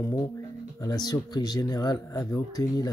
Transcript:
À la surprise générale, avait obtenu la